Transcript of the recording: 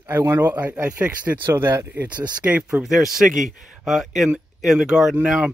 I fixed it so that it's escape proof. There's Siggy in the garden now.